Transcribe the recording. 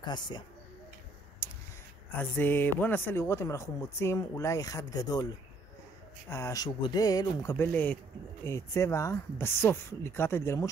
אקסיה. אז בואו ננסה לראות אם אנחנו מוצאים אולי אחד גדול. כשהוא גודל הוא מקבל צבע בסוף לקראת ההתגלמות.